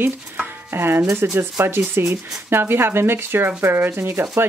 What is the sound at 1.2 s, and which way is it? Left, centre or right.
Speech, right.